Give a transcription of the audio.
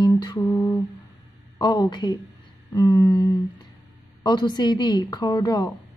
Into all OK，AutoCAD、CorelDRAW。